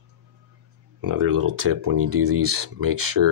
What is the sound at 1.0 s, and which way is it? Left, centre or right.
Speech, right.